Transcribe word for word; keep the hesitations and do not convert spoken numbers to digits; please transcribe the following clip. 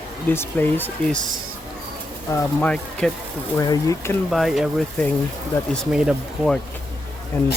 This place is a market where you can buy everything that is made of pork and.